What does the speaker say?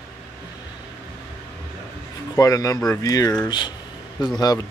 For quite a number of years. Doesn't have a